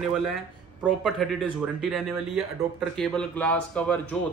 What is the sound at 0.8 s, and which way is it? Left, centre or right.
Speech, centre.